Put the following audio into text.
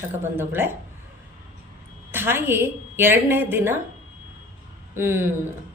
ಬಂಧುಗಳೇ, ತಾಯಿ ಎರಡನೇ ದಿನ.